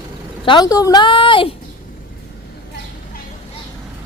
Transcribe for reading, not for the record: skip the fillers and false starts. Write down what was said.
2 ทุ่มเลย